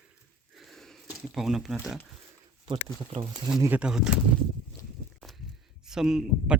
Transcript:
हे पाहून आपण आता परतीच्या प्रवासाला निघत आहोत.